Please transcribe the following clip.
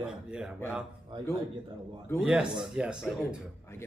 Yeah, well, I get that a lot. Go to work. Yes, I do too. I get.